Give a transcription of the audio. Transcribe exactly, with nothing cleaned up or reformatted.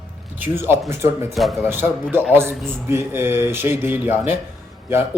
iki yüz altmış dört metre arkadaşlar. Bu da az buz bir e, şey değil yani. Yani.